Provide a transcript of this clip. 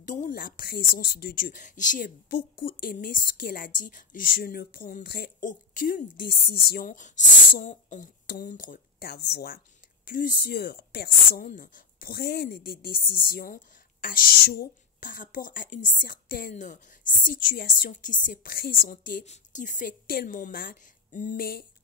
Dans la présence de Dieu. J'ai beaucoup aimé ce qu'elle a dit. Je ne prendrai aucune décision sans entendre ta voix. Plusieurs personnes prennent des décisions à chaud par rapport à une certaine situation qui s'est présentée, qui fait tellement mal, mais